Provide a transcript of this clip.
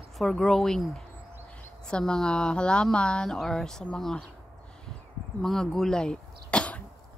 For growing sa mga halaman or sa mga gulay.